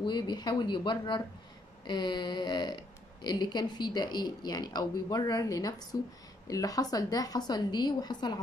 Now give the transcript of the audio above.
وبيحاول يبرر اللي كان فيه ده إيه يعني، أو بيبرر لنفسه اللي حصل ده حصل ليه وحصل.